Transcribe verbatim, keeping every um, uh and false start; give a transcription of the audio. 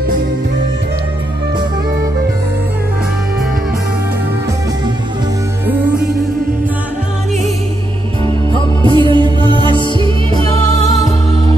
우리는 나란히 커피를 마시며.